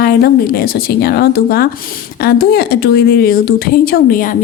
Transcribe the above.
လုပ်နေလဲဆိုချိန်ကျတော့သူကသူ့ရဲ့အတွေးလေးတွေကိုသူထိန်းချုပ်နေရ။